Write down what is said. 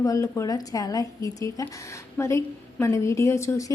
వాళ్ళు కూడా చాలా ఈజీగా మరి మన వీడియో చూసి.